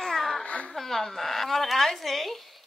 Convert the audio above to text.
Mama. Gaan we eruit, hè?